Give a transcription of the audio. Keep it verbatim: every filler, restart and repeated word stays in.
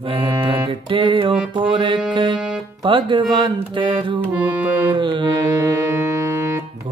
वह प्रगट्यो पुरख भगवंत रूप।